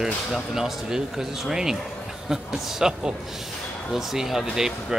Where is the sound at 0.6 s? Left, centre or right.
Centre.